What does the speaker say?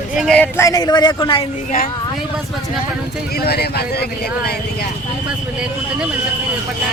ఇంకా ఎట్లయినా ఇలువ లేకుండా అయింది. ఇక ఫ్రీ బస్ వచ్చినప్పటి నుంచి ఇలువనే మంచిగా లేకుండా అయింది. ఇక ఫ్రీ బస్ లేకుంటేనే మంచిగా.